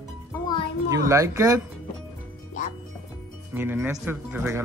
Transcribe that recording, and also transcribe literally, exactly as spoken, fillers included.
You like it? Yep. Miren, este le regaló.